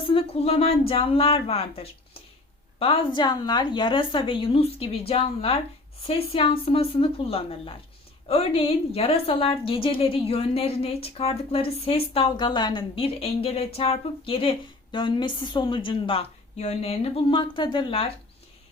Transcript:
Kullanan canlılar vardır. Bazı canlılar, yarasa ve yunus gibi canlılar ses yansımasını kullanırlar. Örneğin yarasalar geceleri yönlerini çıkardıkları ses dalgalarının bir engele çarpıp geri dönmesi sonucunda yönlerini bulmaktadırlar.